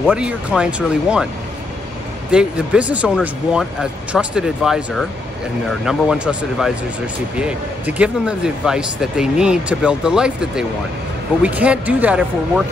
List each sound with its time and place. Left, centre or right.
0.0 s speech: centre
2.3 s speech: centre